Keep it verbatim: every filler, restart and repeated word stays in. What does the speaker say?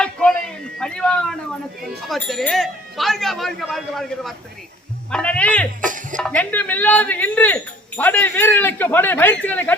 கொடையின் பணிவான வணக்கம். அமைச்சரே, வாழ்க வாழ்க வாழ்க வாழ்க வாழ்த்துகிறேன். மன்னரே, என்றும் இல்லாது இன்று படை வீரர்களுக்கு படை பயிற்சிகளை.